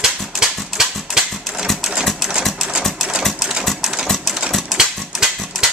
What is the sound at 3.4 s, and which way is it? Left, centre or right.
Typewriter, centre.